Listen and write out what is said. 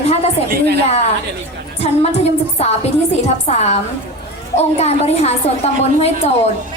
ท่าเกษมพิทยา ชั้นมัธยมศึกษาปีที่4/3 องค์การบริหารส่วนตำบลห้วยโจด